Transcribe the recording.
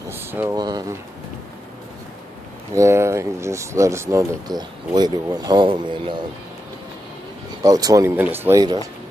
So, yeah, he just let us know that the waiter went home, and about 20 minutes later,